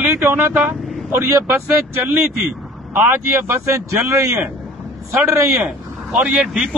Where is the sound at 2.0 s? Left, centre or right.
Right.